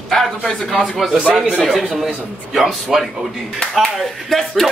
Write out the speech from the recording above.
I have to face the consequences. Last video. Save me some, save me some. Yo, I'm sweating, OD. All right, let's go.